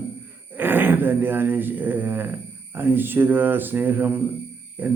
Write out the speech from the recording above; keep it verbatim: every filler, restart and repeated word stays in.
തന്റെ അനശ്വര സ്നേഹം.